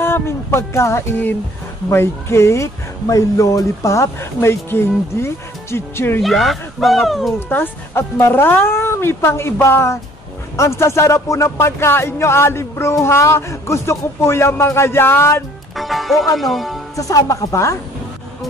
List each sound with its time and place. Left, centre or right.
0.0 s speech: left
6.2 s speech: centre
7.3 s speech: left
15.7 s music: centre
16.3 s speech: centre
16.9 s speech: left